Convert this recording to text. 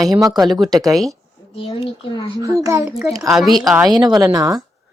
మహిమ కలుగుటకై దేవునికి మహిమ అవి ఆయన వలన.